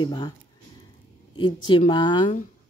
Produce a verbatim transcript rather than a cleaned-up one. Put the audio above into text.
Diba? Ichimang.